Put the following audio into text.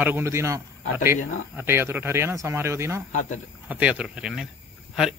අර ගුඬු තියෙනවා 8 අටේ යතුරට හරියන, සමහර ඒවා තියෙනවා 7ට. 7 යතුරට හරියන නේද? හරි.